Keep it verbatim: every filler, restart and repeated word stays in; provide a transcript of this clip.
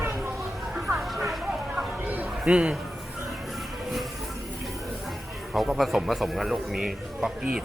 อืม เขาก็ผสมผสมกันลูกมีป๊อกกี้